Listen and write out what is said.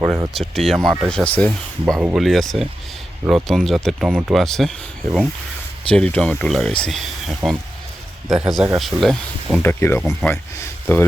পরে হচ্ছে TM 28 আছে, বাহুবলী আছে, রতন জাতের টমেটো আছে এবং চেরি টমেটো লাগাইছি। এখন দেখা যাক আসলে কোনটা কীরকম হয়। তবে।